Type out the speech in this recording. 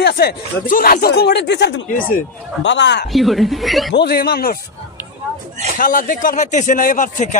আছে চূড়ান্ত কমিটির বিচার। বাবা বুঝি মানুষ খেলা দেখবার পাইতেছে না এবার থেকে।